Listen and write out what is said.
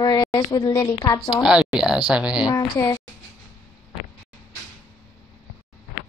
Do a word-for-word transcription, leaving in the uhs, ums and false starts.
it is with lily pads on. Oh yeah, it's over here. Around here.